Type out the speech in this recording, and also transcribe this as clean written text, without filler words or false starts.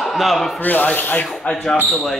No, but for real, I dropped the light.